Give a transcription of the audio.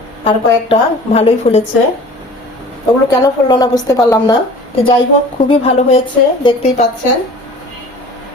আর কয়েকটা ভালোই ফুলেছে। ওগুলো কেন ফুললো না বুঝতে পারলাম না। তো যাই হোক, খুবই ভালো হয়েছে, দেখতেই পাচ্ছেন।